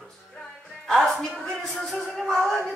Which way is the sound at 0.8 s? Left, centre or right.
Centre.